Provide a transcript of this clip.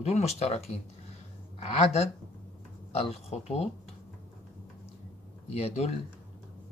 دول مشتركين. عدد الخطوط يدل.